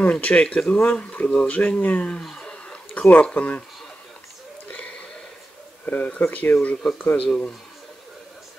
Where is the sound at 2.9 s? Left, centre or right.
Left.